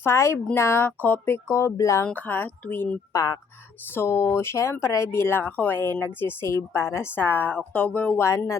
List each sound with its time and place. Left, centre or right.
0.0 s speech: left
2.1 s a woman's voice: left
3.1 s speech: left
3.9 s a woman's voice: left